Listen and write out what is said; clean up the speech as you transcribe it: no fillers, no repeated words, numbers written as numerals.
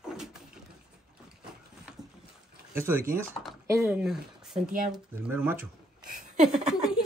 ¿Esto de quién es? Es de Santiago. Del mero macho.